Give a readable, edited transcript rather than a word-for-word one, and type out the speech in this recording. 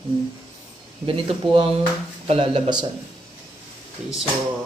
Ganito po ang kalalabasan. Okay, so